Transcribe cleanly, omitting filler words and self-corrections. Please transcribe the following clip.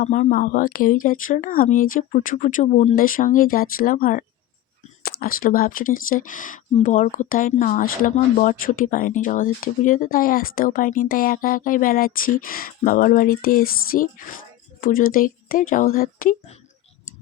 আমার মা বাবা কেউই যাচ্ছিলো না, আমি এই যে পুচু পুচু বোনদের সঙ্গে যাচ্ছিলাম। আর আসলে ভাবছো নিশ্চয়ই বর কোথায়? না, আসলে আমার বর ছুটি পায়নি জগদ্ধাত্রী পুজোতে, তাই আসতেও পারিনি, তাই একা একাই বেড়াচ্ছি। বাবার বাড়িতে এসেছি পুজো দেখতে জগদ্ধাত্রী।